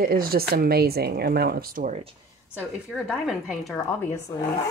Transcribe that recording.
It is just amazing amount of storage. So if you're a diamond painter, obviously